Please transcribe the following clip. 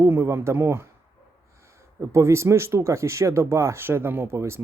Ми вам дамо по 8 штуках і ще доба, ще дамо по 8.